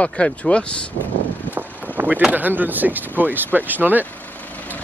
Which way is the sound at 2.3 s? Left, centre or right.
Right.